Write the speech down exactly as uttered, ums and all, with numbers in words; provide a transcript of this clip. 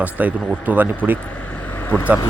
रस्ता इथून उठतो आणि पुढे पुढचा.